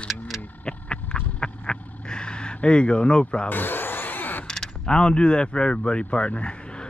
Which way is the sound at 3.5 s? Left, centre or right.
Left.